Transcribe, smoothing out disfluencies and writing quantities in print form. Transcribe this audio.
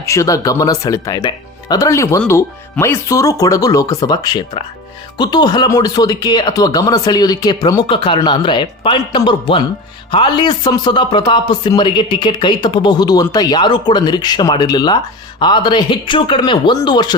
ರಾಜ್ಯದ ಗಮನ ಸೆಳೀತಾ ಇದೆ. ಅದರಲ್ಲಿ ಒಂದು ಮೈಸೂರು ಕೊಡಗು ಲೋಕಸಭಾ ಕ್ಷೇತ್ರ. ಕುತೂಹಲ ಮೂಡಿಸೋದಕ್ಕೆ ಅಥವಾ ಗಮನ ಸೆಳೆಯೋದಕ್ಕೆ ಪ್ರಮುಖ ಕಾರಣ ಅಂದ್ರೆ, ಪಾಯಿಂಟ್ ನಂಬರ್ 1, ಹಾಲಿ ಸಂಸದ ಪ್ರತಾಪ್ ಸಿಂಹರಿಗೆ ಟಿಕೆಟ್ ಕೈ ತಪ್ಪಬಹುದು ಅಂತ ಯಾರೂ ಕೂಡ ನಿರೀಕ್ಷೆ ಮಾಡಿರಲಿಲ್ಲ. ಆದರೆ ಹೆಚ್ಚು ಕಡಿಮೆ ಒಂದು ವರ್ಷ.